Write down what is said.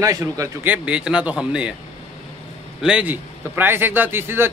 शुरू कर चुके हैं, बेचना तो हमने है। लें जी, तो प्राइस एक दफ़ा तीसरी दफ़ा।